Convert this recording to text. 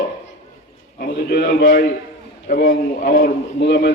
আমাদের জয়নাল ভাই এবং আমার মোজাম্মেল।